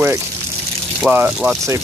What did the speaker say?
Quick, a lot safer.